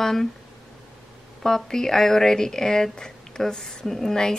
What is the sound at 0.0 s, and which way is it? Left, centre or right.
Speech, centre.